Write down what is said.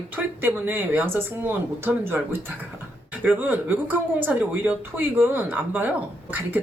토익 때문에 외항사 승무원 못하는 줄 알고 있다가 여러분, 외국 항공사들이 오히려 토익은 안 봐요. 가르쳐.